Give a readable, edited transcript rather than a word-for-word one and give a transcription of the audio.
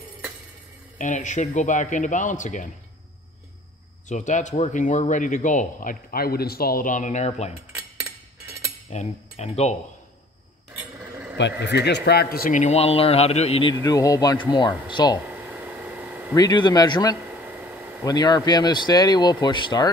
And it should go back into balance again. So if that's working, we're ready to go. I would install it on an airplane and go. But if you're just practicing and you want to learn how to do it, you need to do a whole bunch more. So redo the measurement. When the RPM is steady, we'll push start.